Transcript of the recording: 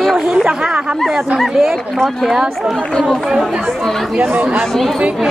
Det er jo hende, der har ham der, den lækre kæreste. Jamen, hun fik.